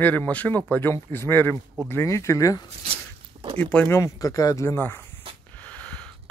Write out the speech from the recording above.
Мерим машину, пойдем измерим удлинители и поймем, какая длина.